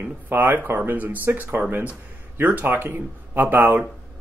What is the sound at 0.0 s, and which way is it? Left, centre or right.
Speech, right.